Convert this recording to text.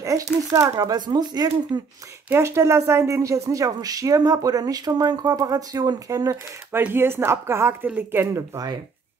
Echt nicht sagen, aber es muss irgendein Hersteller sein, den ich jetzt nicht auf dem Schirm habe oder nicht von meinen Kooperationen kenne, weil hier ist eine abgehakte Legende bei.